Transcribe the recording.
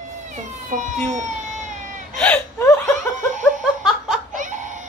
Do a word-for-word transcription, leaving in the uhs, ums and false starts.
The fuck do you...